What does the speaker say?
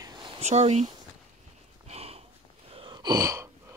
Sorry.